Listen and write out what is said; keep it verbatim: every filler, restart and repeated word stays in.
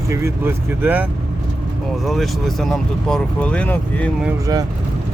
Відблиск іде. О, залишилося нам тут пару хвилинок, і ми вже.